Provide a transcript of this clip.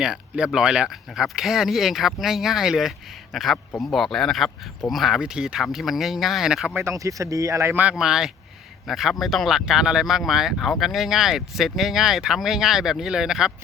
เนี่ยเรียบร้อยแล้วนะครับ แค่นี้เองครับง่าย ๆเลยนะครับ ผมบอกแล้วนะครับ ผมหาวิธีทำที่มันง่าย ๆนะครับ ไม่ต้องทฤษฎีอะไรมากมาย นะครับ ไม่ต้องหลักการอะไรมากมาย เอากันง่าย ๆ เสร็จง่าย ๆทำง่าย ๆ แบบนี้เลยนะครับ